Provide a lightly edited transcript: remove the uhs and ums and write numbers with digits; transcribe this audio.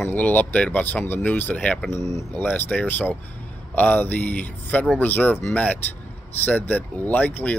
A little update about some of the news that happened in the last day or so. The Federal Reserve met, said that likely